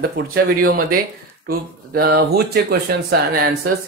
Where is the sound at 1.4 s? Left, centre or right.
Right.